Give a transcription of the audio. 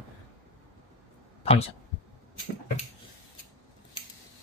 碰一下。